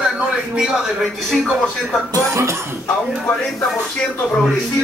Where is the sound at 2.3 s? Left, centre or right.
Right.